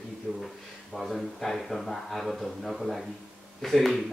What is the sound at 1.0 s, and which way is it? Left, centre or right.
A man's voice, centre.